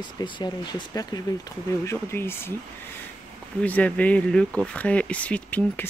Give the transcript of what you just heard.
Spécial et j'espère que je vais le trouver aujourd'hui ici. Vous avez le coffret Sweet Pink.